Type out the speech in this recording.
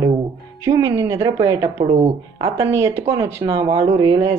షూమిన్ని నిద్రపోయేటప్పుడు అతన్ని ఎత్తుకొని వచ్చిన వాడు రియలైజ్.